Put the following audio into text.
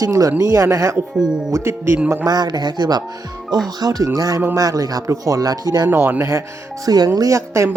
ริงเหรอเนี่ยนะฮะโอ้โหติดดินมากๆนะฮะคือแบบโอ้เข้าถึงง่ายมากๆเลยครับทุกคนและที่แน่นอนนะฮะเสียงเรียกเต็ม